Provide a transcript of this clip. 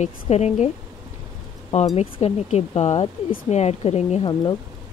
Mix करेंगे और mix करने के बाद इसमें ऐड करेंगे हम लोग।